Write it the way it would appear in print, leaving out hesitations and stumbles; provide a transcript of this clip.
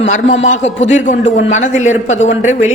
மர்மமாக புதிர் கொண்டு உன் மனதில் இருப்பது ஒன்று.